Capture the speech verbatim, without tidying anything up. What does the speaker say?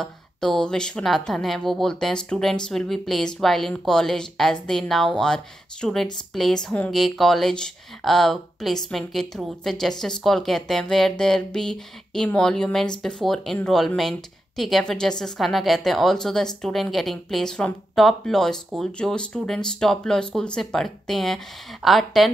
तो विश्वनाथन है, वो बोलते हैं students will be placed while in college as they now are, students place होंगे कॉलेज प्लेसमेंट के थ्रू। फिर जस्टिस कौल कहते हैं where there be emoluments before enrolment, ठीक है। फिर जस्टिस खन्ना कहते हैं also the student getting place from top law school, जो students top law school से पढ़ते हैं, are ten.